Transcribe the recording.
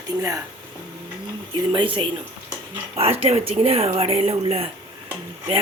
பார்த்தீங்களா? இது மாதிரி செய்யணும். ஃபாஸ்ட்டாக வச்சிங்கன்னா வடையெல்லாம் உள்ள.